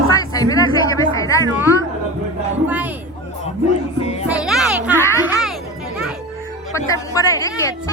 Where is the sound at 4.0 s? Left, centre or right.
Centre.